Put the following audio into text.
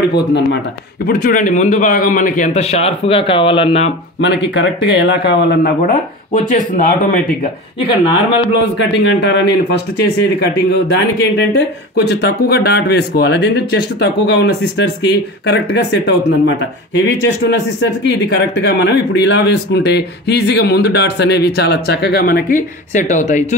పడిపోతుంది అనమాట. ఇప్పుడు చూడండి, ముందు భాగం మనకి ఎంత షార్ప్గా కావాలన్నా, మనకి కరెక్ట్గా ఎలా కావాలన్నా కూడా వచ్చేస్తుంది ఆటోమేటిక్గా. ఇక normal blouse cutting అంటారా, నేను ఫస్ట్ చేసేది కటింగ్. దానికి ఏంటంటే కొంచెం తక్కువగా డాట్ వేసుకోవాలి. అదేంటంటే చెస్ట్ తక్కువగా ఉన్న సిస్టర్స్కి కరెక్ట్గా సెట్ అవుతుంది అనమాట. హెవీ చెస్ట్ ఉన్న సిస్టర్స్కి ఇది కరెక్ట్గా మనం ఇప్పుడు ఇలా వేసుకుంటే ఈజీగా ముందు డాట్స్ అనేవి చాలా చక్కగా మనకి సెట్ అవుతాయి.